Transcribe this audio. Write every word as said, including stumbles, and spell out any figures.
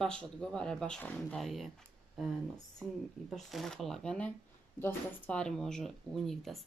Baš odgovara, baš volim da je e, nosim i baš su onako lagane. Dosta stvari može u njih da.